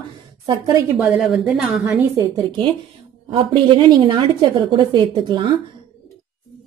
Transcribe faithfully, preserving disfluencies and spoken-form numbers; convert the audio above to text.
சர்க்கரைக்கு பதிலாக வந்து நான் ஹனி சேர்த்துருக்கேன். அப்படி இல்லைன்னா நீங்கள் நாட்டு சர்க்கரை கூட சேர்த்துக்கலாம்.